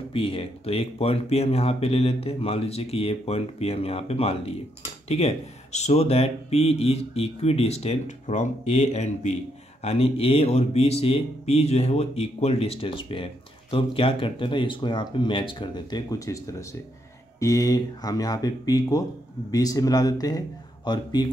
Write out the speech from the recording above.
P है, तो एक पॉइंट P हम यहाँ पे ले लेते हैं। मान लीजिए कि ये पॉइंट P हम यहाँ पे मान लिए, ठीक है। So that P is equidistant from A and B, यानी A और B से P जो है वो इक्वल डिस्टेंस पे है। तो हम क्या करते हैं ना, इसको यहाँ पे मैच कर देते हैं कुछ इस तरह से। A हम यहाँ पे P को B से मिला देते हैं और P।